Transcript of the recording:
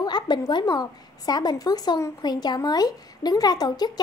Ấp Bình Quới 1, xã Bình Phước Xuân, huyện Chợ Mới, đứng ra tổ chức.